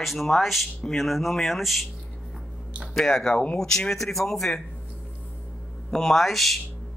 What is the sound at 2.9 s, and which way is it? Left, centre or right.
Speech, centre.